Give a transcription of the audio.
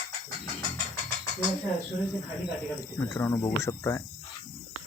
मित्रांनो, बघू शकताय.